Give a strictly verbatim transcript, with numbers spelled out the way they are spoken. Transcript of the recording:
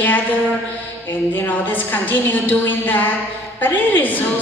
Together, and you know, let's continue doing that. But it is also.